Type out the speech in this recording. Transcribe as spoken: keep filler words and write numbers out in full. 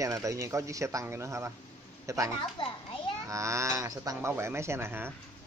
Xe này tự nhiên có chiếc xe tăng nữa hả ta? Xe tăng. Bảo vệ á. À, xe tăng bảo vệ mấy xe này hả?